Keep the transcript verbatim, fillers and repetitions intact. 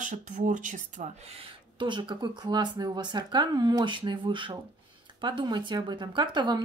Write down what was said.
Творчество. Тоже какой классный у вас аркан, мощный вышел. Подумайте об этом. Как-то вам